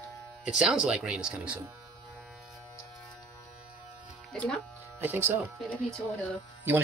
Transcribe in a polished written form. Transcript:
It sounds like rain is coming soon. Is enough? I think so. Okay, let me show the You want to